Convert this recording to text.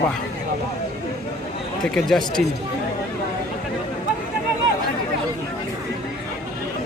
থেকে জাস্টিন।